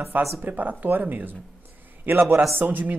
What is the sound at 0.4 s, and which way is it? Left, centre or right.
Speech, right.